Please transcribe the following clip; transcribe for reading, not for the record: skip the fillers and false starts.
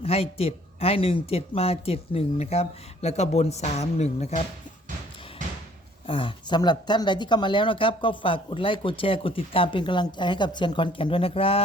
ให้7ให้1 7มา71นะครับ แล้วก็บน 31 นะครับ สำหรับท่านใดที่เข้ามาแล้วนะครับ ก็ฝากกดไลค์กดแชร์กดติดตามเป็นกำลังใจให้กับเซียนขอนแก่นด้วยนะครับ